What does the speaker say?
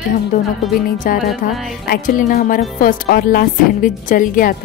हम दोनों को भी नहीं जा रहा था। एक्चुअली ना हमारा फर्स्ट और लास्ट सैंडविच जल गया था।